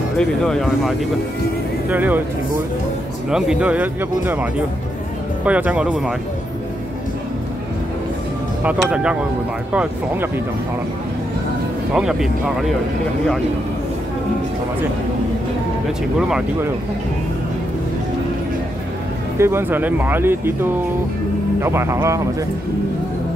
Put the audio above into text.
呢邊都係又係賣碟嘅，即係呢度全部兩邊都係一般都係賣碟嘅。不過有陣我都會買，拍多陣間我會買。不過房入邊就唔拍啦，房入邊唔拍啊！呢下嘢，係咪先？你全部都賣碟喺呢度，基本上你買呢啲碟都有排行啦，係咪先？